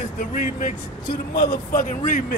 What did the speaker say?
It's the remix to the motherfucking remix.